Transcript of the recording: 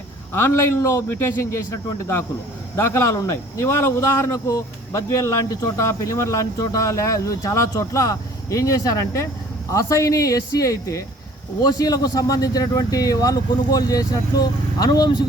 ఆన్లైన్లో మ్యుటేషన్ చేసినటువంటి దాఖలాలు ఉన్నాయి. ఇవాళ ఉదాహరణకు బద్వేల్ లాంటి చోట, పెలిమర్ లాంటి చోట, చాలా చోట్ల ఏం చేశారంటే అసైని ఎస్సీ అయితే ఓసీలకు సంబంధించినటువంటి వాళ్ళు కొనుగోలు చేసినట్లు అనువంశిక.